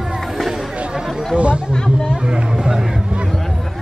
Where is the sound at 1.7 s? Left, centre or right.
Left.